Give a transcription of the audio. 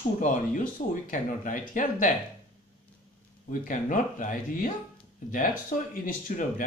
Should or use, so we cannot write here that. We cannot write here that. So instead of that,